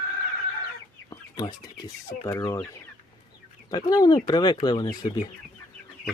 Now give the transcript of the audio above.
Ось такі суперові. Так, ну, вони привикли, вони собі.